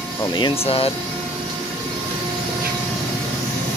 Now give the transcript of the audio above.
On the inside.